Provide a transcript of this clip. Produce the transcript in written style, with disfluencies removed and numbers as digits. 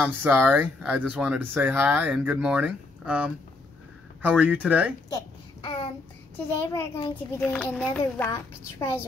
I'm sorry. I just wanted to say hi and good morning. How are you today? Good. Today we're going to be doing another rock treasure.